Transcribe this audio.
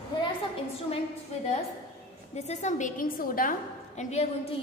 Here are some instruments with us. This is some baking soda and we are going to